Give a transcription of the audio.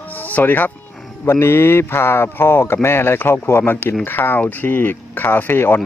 สวัสดีครับ วันนี้พาพ่อกับแม่และครอบครัวมากินข้าวที่คาเฟ่ออน